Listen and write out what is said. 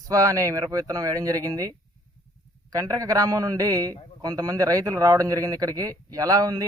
విశ్వ అనే మిరప విత్తనం వేయడం జరిగింది. కండ్రిక గ్రామం నుండి కొంతమంది రైతులు రావడం జరిగింది ఇక్కడికి. ఎలా ఉంది?